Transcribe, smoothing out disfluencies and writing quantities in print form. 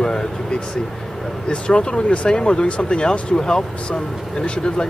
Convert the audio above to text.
Big C. Is Toronto doing the same or doing something else to help some initiatives like